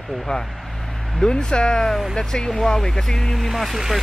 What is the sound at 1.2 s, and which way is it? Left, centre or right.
Speech, left.